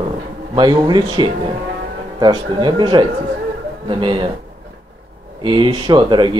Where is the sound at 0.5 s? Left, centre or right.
Centre.